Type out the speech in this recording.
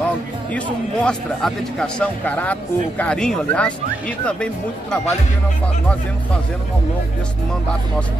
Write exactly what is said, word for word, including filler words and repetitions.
Isso mostra a dedicação, o caráter, o carinho, aliás, e também muito trabalho que nós vemos fazendo ao longo desse mandato nosso.